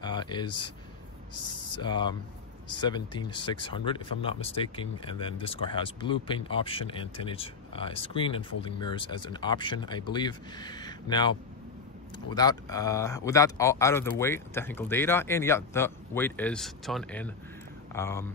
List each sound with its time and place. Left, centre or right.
0.0 s a sound: centre
1.3 s speech: left
1.7 s speech: centre
12.4 s speech: centre